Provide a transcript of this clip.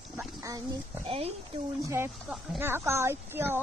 Ei tunse kaikki.